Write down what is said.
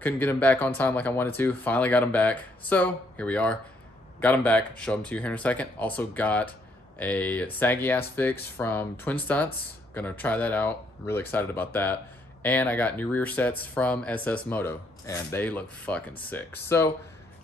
Couldn't get them back on time like I wanted to. Finally got them back. So here we are. Got them back. Show them to you here in a second. Also got a saggy ass fix from Twin Stunts. Gonna try that out. I'm really excited about that. And I got new rear sets from SSMoto, and they look fucking sick. So